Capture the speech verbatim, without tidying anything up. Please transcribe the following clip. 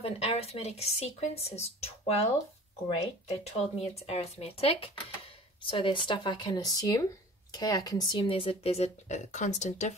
An arithmetic sequence is twelve. Great, they told me it's arithmetic. So there's stuff I can assume. Okay, I can assume there's a, there's a, a constant difference.